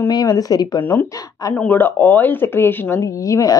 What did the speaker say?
வந்து சரி பண்ணும். அண்ட் உங்களோட ஆயில் செக்ரியேஷன் வந்து.